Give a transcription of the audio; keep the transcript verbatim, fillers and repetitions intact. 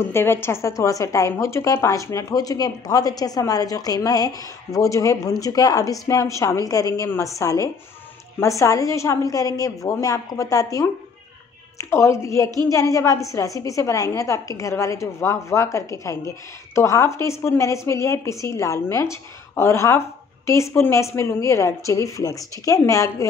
भुनते हुए अच्छा सा थोड़ा सा टाइम हो चुका है, पाँच मिनट हो चुके हैं। बहुत अच्छा सा हमारा जो कीमा है वो जो है भुन चुका है। अब इसमें हम शामिल करेंगे मसाले। मसाले जो शामिल करेंगे वो मैं आपको बताती हूँ। और यकीन जाने जब आप इस रेसिपी से बनाएंगे ना तो आपके घर वाले जो वाह वाह करके खाएंगे। तो हाफ़ टी स्पून मैंने इसमें लिया है पिसी लाल मिर्च और हाफ़ टी स्पून मैं इसमें लूँगी red chilli flakes, ठीक है। मैं।